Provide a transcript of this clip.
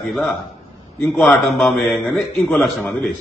ఇలా ఇంకో atom bomb వేయంగానే ఇంకో 1,00,000 మంది లేచి.